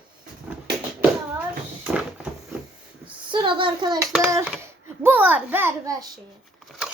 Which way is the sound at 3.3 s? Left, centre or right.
Right.